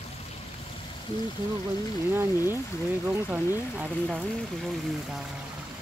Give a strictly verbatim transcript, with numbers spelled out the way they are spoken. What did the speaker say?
이 계곡은 유난히 물봉선이 아름다운 계곡입니다.